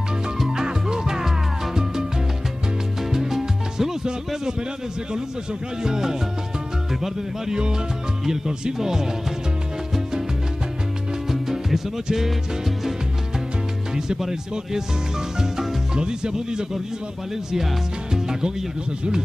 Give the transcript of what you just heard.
Saludos para Pedro Perales de Columbus, Ohio, de parte de Mario y el Corsino. Esta noche, dice para el Toques, lo dice Abundi, lo confirma Valencia, la Conga y el Cruz Azul.